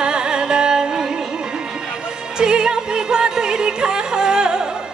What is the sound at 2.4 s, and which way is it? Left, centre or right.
Music, centre.